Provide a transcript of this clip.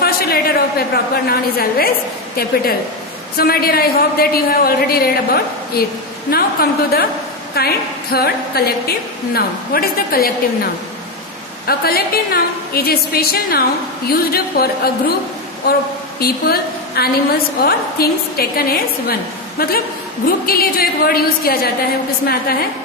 First letter of a proper noun is always capital. So my dear, I hope that you have already read about it. Now come to the kind third, collective noun. What is the collective noun? A collective noun is a special noun used for a group or people, animals or things taken as one. मतलब group के लिए जो एक word use किया जाता है वो किसमें आता है?